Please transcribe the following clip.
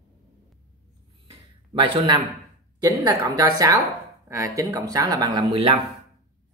Bài số 5, 9 ta cộng cho 6, 9 cộng 6 là bằng là 15.